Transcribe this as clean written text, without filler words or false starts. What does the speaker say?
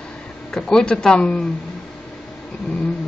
Какой-то там.